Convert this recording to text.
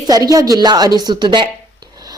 ಸರಿಯಾಗಿಲ್ಲ ಅನಿಸುತ್ತದೆ.